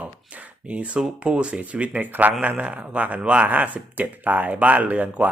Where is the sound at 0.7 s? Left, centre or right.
Right.